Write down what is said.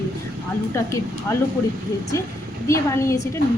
আলুটাকে ভালো করে ভেজে দিয়ে বানিয়েছি। এটা।